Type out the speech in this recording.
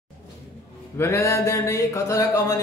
Verenler Derneği Katarak Ameliyat.